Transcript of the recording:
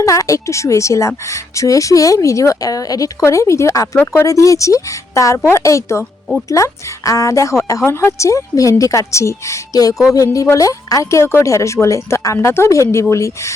না, একটু শুয়েছিলাম, শুয়ে শুয়ে ভিডিও এডিট করে ভিডিও আপলোড করে দিয়েছি। তারপর এই তো উঠলাম। আর দেখো এখন হচ্ছে ভেন্ডি কাটছি। কেউ কেউ ভেন্ডি বলে আর কেউ কেউ ঢেঁড়স বলে, তো আমরা তো ভেন্ডি বলি।